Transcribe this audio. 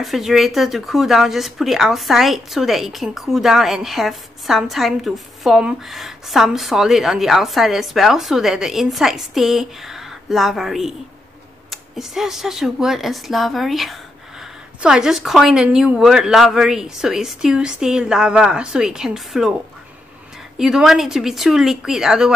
Refrigerator to cool down, just put it outside so that it can cool down and have some time to form some solid on the outside as well, so that the inside stay lavery. Is there such a word as lavery? So I just coined a new word, lavery, so it still stay lava, so it can flow. You don't want it to be too liquid, otherwise.